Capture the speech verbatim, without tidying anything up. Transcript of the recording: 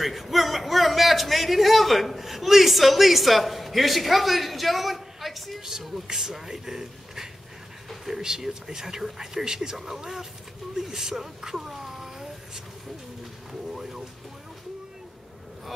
We're, we're a match made in heaven. Lisa, Lisa. Here she comes, ladies and gentlemen. I see her. So excited. There she is. I had her. There she is on the left. Lisa Cross. Oh boy, oh boy, oh boy.